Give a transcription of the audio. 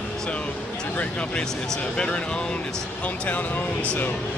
So it's a great company. It's veteran owned, it's hometown owned, so.